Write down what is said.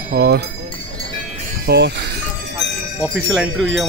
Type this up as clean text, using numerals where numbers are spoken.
और official entry हुई है।